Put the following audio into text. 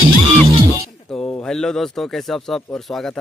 तो हेलो दोस्तों, कैसे आप सब और स्वागत है।